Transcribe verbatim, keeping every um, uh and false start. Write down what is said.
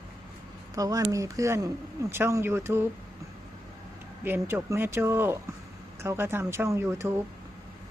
เพราะว่ามีเพื่อนช่อง YouTube เรียนจบแม่โจ้ เขาก็ทำช่อง YouTube.